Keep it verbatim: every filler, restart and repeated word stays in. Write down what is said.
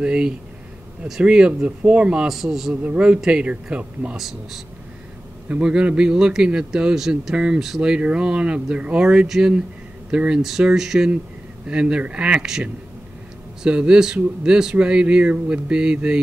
The three of the four muscles of the rotator cuff muscles. And we're gonna be looking at those in terms later on of their origin, their insertion, and their action. So this, this right here would be the